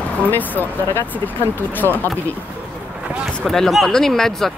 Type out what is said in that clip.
Commesso dai ragazzi del Cantuccio. Mobili. Scodella un pallone in mezzo a